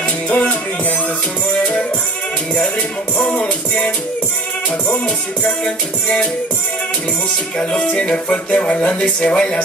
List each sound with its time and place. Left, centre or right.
0.3 s music: left
3.2 s music: left
7.5 s music: left